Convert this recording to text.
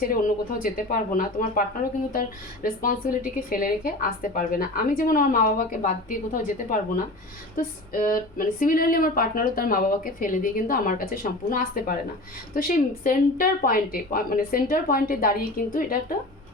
ছেড়ে অন্য কোথাও যেতে পারবো না, তোমার পার্টনারও কিন্তু তার রেসপন্সিবিলিটিকে ফেলে রেখে আসতে পারবে না। আমি যেমন আমার মা বাবাকে বাদ দিয়ে কোথাও যেতে পারবো না, তো মানে সিমিলারলি আমার পার্টনারও তার মা বাবাকে ফেলে দিয়ে কিন্তু আমার কাছে সম্পূর্ণ আসতে পারে না। তো সেই সেন্টার পয়েন্টে, মানে সেন্টার পয়েন্টে দাঁড়িয়ে কিন্তু এটা একটা